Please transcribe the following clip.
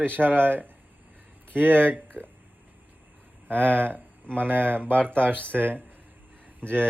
ইশারায় কি এক মানে বার্তা আসছে যে।